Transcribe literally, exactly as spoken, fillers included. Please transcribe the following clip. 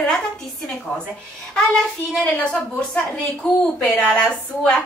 Tantissime cose. Alla fine nella sua borsa recupera la sua